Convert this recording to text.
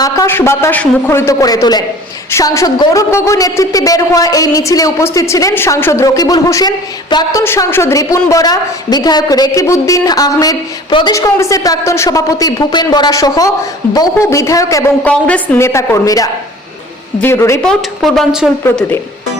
আকাশ বাতাস মুখরিত করে তোলেন। সাংসদ গৌরব গগৈর নেতৃত্বে বের হওয়া এই মিছিলে উপস্থিত ছিলেন সাংসদ রকিবুল হোসেন, প্রাক্তন সাংসদ রিপুন বরা, বিধায়ক রেকিবউদ্দিন আহমেদ, প্রদেশ কংগ্রেসের প্রাক্তন সভাপতি ভূপেন বরা সহ বহু বিধায়ক এবং কংগ্রেস নেতাকর্মীরা। ব্যুরো রিপোর্ট, পূর্বাঞ্চল প্রতিদিন।